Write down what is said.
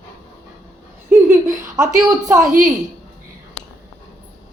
अतिउत्साही.